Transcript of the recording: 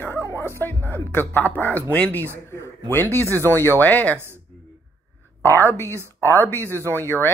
I don't want to say nothing because Popeyes, Wendy's is on your ass. Arby's is on your